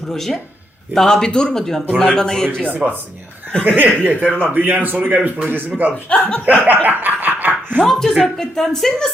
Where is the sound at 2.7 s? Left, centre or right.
Right.